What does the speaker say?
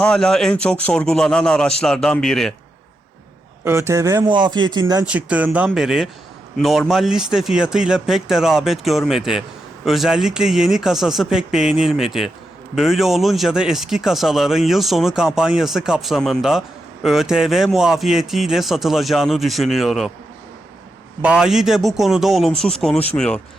Hala en çok sorgulanan araçlardan biri. ÖTV muafiyetinden çıktığından beri normal liste fiyatıyla pek de rağbet görmedi. Özellikle yeni kasası pek beğenilmedi. Böyle olunca da eski kasaların yıl sonu kampanyası kapsamında ÖTV muafiyetiyle satılacağını düşünüyorum. Bayi de bu konuda olumsuz konuşmuyor.